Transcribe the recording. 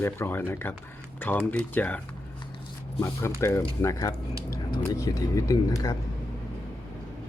เรียบร้อยนะครับ พร้อมที่จะ มาเพิ่มเติมนะครับ ตรงนี้เขียนอีกนิดนึงนะครับ